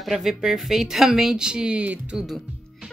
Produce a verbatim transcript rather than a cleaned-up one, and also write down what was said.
Pra ver perfeitamente tudo.